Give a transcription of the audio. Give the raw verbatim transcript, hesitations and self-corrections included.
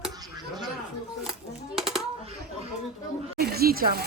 Дітям.